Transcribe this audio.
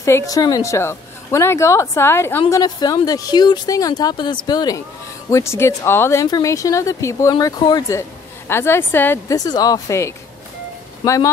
Fake Truman Show. When I go outside, I'm gonna film the huge thing on top of this building, which gets all the information of the people and records it. As I said, this is all fake. My mom.